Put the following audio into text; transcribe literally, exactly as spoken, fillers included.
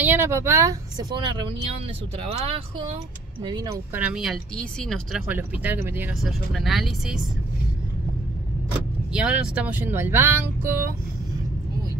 Mañana papá se fue a una reunión de su trabajo, me vino a buscar a mí al Tisi, nos trajo al hospital que me tenía que hacer yo un análisis. Y ahora nos estamos yendo al banco. Uy.